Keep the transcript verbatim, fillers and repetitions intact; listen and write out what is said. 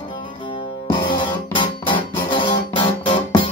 (no speech)